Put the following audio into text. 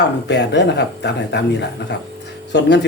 918 เด้อนะครับ ตามไหนตามนี้แหละนะครับ ส่วนเงิน